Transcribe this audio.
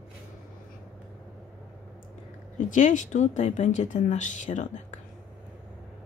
Gdzieś tutaj będzie ten nasz środek.